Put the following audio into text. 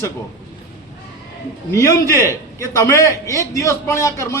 શકો. નિયમ છે કે તમે એક દિવસ પણ આ કર્મ.